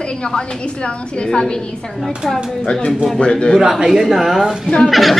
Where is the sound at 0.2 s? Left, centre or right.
Left.